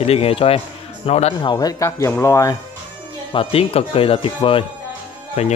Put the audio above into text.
Liên hệ cho em. Nó đánh hầu hết các dòng loa và tiếng cực kỳ là tuyệt vời. Về.